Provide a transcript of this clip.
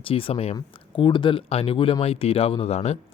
ഈ സമയം കൂടുതൽ അനുകൂലമായി തീരാവുന്നതാണ്.